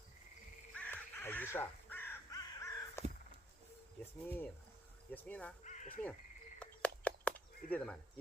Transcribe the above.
Аїша. Ясміна. Ясміна. Ясміна. Іди до мене.